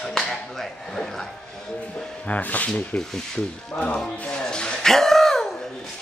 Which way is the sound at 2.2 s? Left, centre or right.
Left.